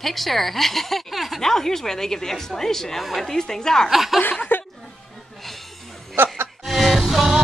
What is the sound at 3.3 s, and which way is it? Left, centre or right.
Speech, centre.